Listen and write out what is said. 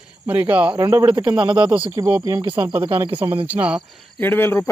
మరి ఇక రెండో విడత కింద అన్నదాత సుఖీభవ పిఎం కిసాన్ పథకానికి సంబంధించిన 7,000 రూపాయలు.